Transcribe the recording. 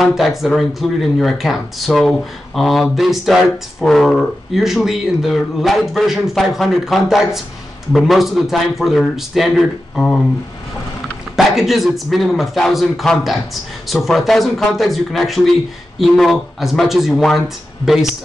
Contacts that are included in your account. So they start for usually in the light version 500 contacts, but most of the time for their standard packages it's minimum 1,000 contacts. So for 1,000 contacts you can actually email as much as you want based